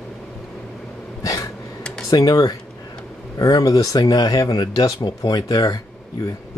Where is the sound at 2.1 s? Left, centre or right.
Left.